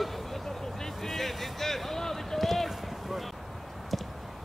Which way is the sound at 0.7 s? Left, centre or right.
Centre.